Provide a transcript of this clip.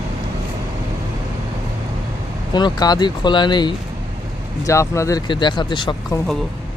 কোনো কাঁধই খোলা নেই যা আপনাদেরকে দেখাতে সক্ষম হব।